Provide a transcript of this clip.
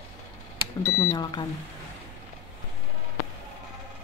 untuk menyalakan.